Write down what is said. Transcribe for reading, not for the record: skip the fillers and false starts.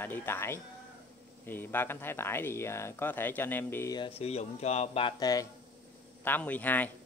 Đi tải thì ba cánh thái tải thì có thể cho anh em đi sử dụng cho 3T 82.